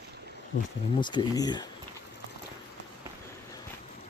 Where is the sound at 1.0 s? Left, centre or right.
Centre.